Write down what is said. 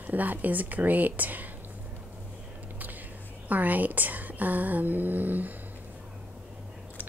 That is great. All right.